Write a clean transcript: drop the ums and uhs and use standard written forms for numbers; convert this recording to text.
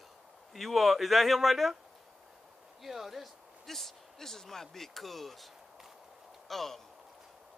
You is that him right there? Yeah, this is my big cuz.